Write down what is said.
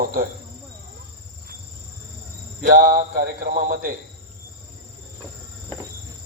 होतोय. या कार्यक्रमामध्ये.